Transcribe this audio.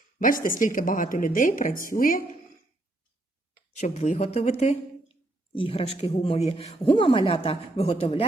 Бачите, скільки багато людей працює, щоб виготовити іграшки гумові. Гума, малята, виготовляє.